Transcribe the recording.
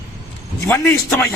ఇవన్నీ ఇష్టమయ్యా.